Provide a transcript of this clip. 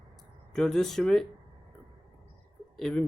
Gördüyünüz kimi evin.